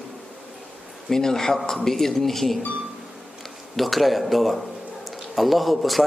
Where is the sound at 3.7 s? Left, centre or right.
Centre.